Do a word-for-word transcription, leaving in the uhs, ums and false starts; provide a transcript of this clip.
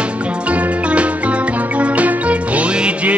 ওই যে।